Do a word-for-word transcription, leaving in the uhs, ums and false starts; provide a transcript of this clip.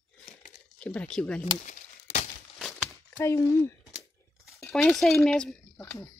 Quebrar aqui o galinho. Caiu um. Põe esse aí mesmo.